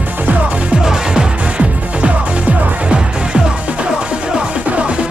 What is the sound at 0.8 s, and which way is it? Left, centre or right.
Music, centre.